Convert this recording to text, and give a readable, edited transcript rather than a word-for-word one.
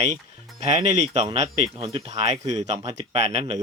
แพ้ในลีก 2 นัดติดหนสุดท้ายคือ 2018 นั้นหรือ